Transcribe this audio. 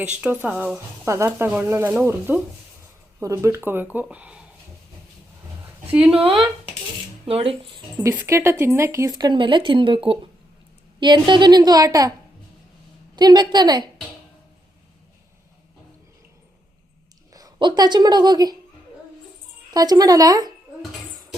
ಎಷ್ಟೋ ಪದಾರ್ಥಗಳನ್ನ ನಾನು ಹುರಿದು ರುಬ್ಬಿಟ್ಕೋಬೇಕು. ಸೀನು ನೋಡಿ, ಬಿಸ್ಕೆಟ ತಿನ್ನಕ್ಕೆ ಈಸ್ಕೊಂಡ್ಮೇಲೆ ತಿನ್ನಬೇಕು. ಎಂಥದ್ದು ನಿಂದು ಆಟ? ತಿನ್ಬೇಕು ತಾನೆ? ಹೋಗಿ ತಾಚಿ ಮಾಡೋಗಿ, ಹೋಗಿ ತಾಚಿ ಮಾಡಲ್ಲ.